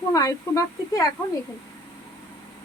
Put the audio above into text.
কোনার থেকে এখন এখানে।